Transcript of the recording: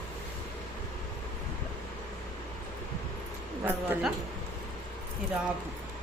తర్వాత ఇది ఆకు.